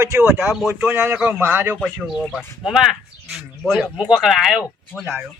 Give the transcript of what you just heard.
પછી વધારે બોલતો ના, નકર માર્યો પછી હોવો પાછો. મમા. બોલો. હું કોક લાયો. હું લાયો?